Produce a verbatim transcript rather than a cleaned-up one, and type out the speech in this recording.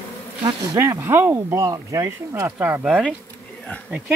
Got the damn hole blocked, Jason, right there, buddy. Yeah. They can't.